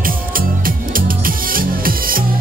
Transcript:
(no speech)